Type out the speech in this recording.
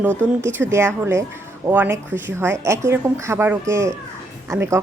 নতুন কিছু দেয়া হলে ও অনেক খুশি হয়। একই রকম খাবার ওকে আমি।